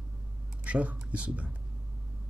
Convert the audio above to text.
Шах и сюда.